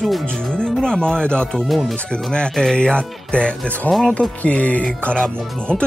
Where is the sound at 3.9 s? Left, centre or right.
Centre.